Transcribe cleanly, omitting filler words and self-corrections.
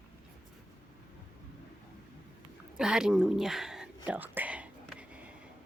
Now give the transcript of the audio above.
Гарнюня. Так.